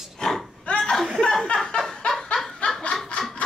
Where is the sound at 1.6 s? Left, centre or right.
Centre.